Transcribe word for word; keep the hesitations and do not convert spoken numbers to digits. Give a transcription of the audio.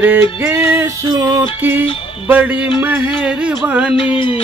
गेसुओं की बड़ी मेहरबानी।